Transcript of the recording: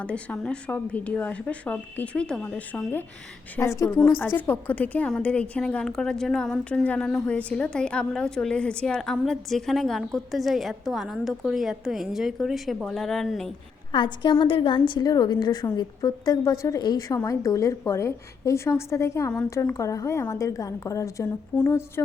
তোমাদের সামনে সব ভিডিও আসবে, সব কিছুই তোমাদের সঙ্গে শেয়ার আজকে করব। পুনশ্চের পক্ষ থেকে আমাদের এইখানে গান করার জন্য আমন্ত্রণ জানানো হয়েছিল, তাই আমরাও চলে এসেছি। আর আমরা যেখানে গান করতে যাই এত আনন্দ করি, এত এনজয় করি, সে বলার আর নেই। আজকে আমাদের গান ছিল রবীন্দ্রসঙ্গীত। প্রত্যেক বছর এই সময় দোলের পরে এই সংস্থা থেকে আমন্ত্রণ করা হয় আমাদের গান করার জন্য। পুনশ্চ।